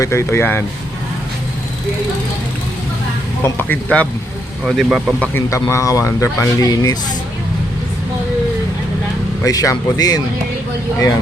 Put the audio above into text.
Ito, yan. Pampakintab. O, di ba? Pampakintab, mga ka-wonder, panlinis. Small, ano lang. May shampoo din. Ayan.